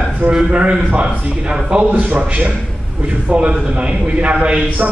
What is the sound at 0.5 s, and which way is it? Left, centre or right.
A man's voice, right.